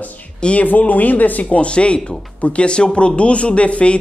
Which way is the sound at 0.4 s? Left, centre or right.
Left.